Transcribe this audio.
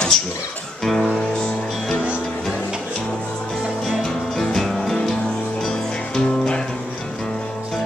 Road.